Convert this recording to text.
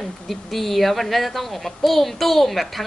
ดิบดีแล้วมันก็จะต้องออกมาปุ้มตุ้มแบบทั้ง